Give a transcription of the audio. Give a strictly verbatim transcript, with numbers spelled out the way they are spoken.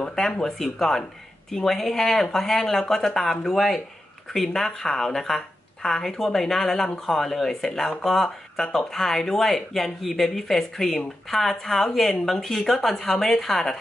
แต้มหัวสิวก่อน ทิ้งไว้ให้แห้ง พอแห้งแล้วก็จะตามด้วยครีมหน้าขาวนะคะ ทาให้ทั่วใบหน้าและลำคอเลย เสร็จแล้วก็จะตบท้ายด้วยยันฮี Baby Face Cream ทาเช้าเย็นบางทีก็ตอนเช้าไม่ได้ทาแต่